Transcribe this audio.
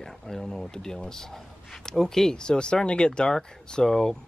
Yeah, I don't know what the deal is. Okay, so it's starting to get dark, so